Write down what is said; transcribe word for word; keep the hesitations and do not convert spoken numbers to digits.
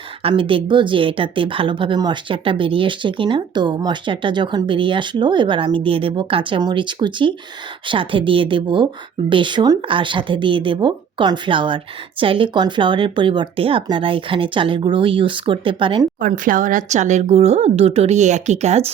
আমি দেখব যে এটাতে ভালোভাবে ময়শ্চারটা বেরিয়ে এসছে কিনা। তো ময়শ্চারটা যখন বেরিয়ে আসলো, এবার আমি দিয়ে দেব কাঁচামরিচ কুচি, সাথে দিয়ে দেব বেসন, আর সাথে দিয়ে দেব কর্নফ্লাওয়ার। চাইলে কর্নফ্লাওয়ারের পরিবর্তে আপনারা এখানে চালের গুঁড়োও ইউজ করতে পারেন। কর্নফ্লাওয়ার আর চালের গুঁড়ো দুটোরই একই কাজ।